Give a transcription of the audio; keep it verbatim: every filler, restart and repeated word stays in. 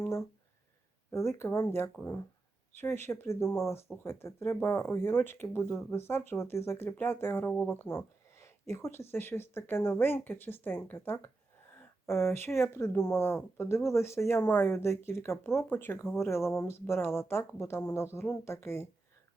Велике вам дякую. Що я ще придумала, слухайте, треба огірочки буду висаджувати і закріпляти агроволокно. І хочеться щось таке новеньке, чистеньке, так? Е, Що я придумала? Подивилася, я маю декілька пропочок, говорила вам, збирала, так, бо там у нас ґрунт такий.